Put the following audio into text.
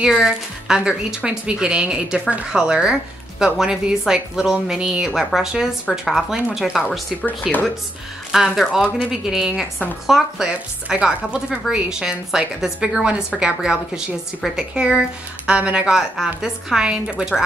Here, they're each going to be getting a different color, but one of these like little mini wet brushes for traveling, which I thought were super cute. They're all gonna be getting some claw clips. I got a couple different variations. Like this bigger one is for Gabrielle because she has super thick hair. And I got this kind, which are